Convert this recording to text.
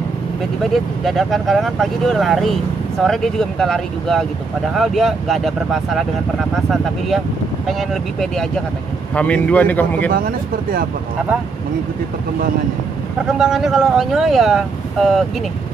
Tiba-tiba dia dadakan, kadang kan pagi dia udah lari, sore dia juga minta lari juga gitu. Padahal dia nggak ada bermasalah dengan pernapasan, tapi dia pengen lebih pede aja katanya. Hamin 2 nih kok mungkin. Perkembangannya seperti apa? Apa? Mengikuti perkembangannya. Perkembangannya kalau Onyo ya gini.